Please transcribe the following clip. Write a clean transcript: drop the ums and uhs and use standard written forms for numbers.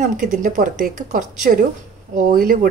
നമുക്കിതിന്റെ പുറത്തേക്ക് കുറച്ചൊരു ഓയിൽ കൂടെ.